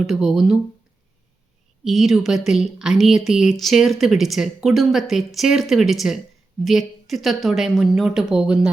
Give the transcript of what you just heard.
പോകുന്നു. ഈ രൂപത്തിൽ അനിയത്തിയെ ചേർത്ത് പിടിച്ച്, കുടുംബത്തെ ചേർത്ത് പിടിച്ച് വ്യക്തിത്വത്തോടെ മുന്നോട്ട് പോകുന്ന.